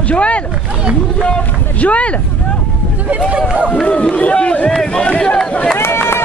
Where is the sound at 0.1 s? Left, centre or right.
Left.